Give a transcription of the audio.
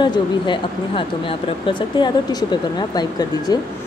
जो भी है अपने हाथों में आप रब कर सकते हैं या तो टिश्यू पेपर में आप वाइप कर दीजिए।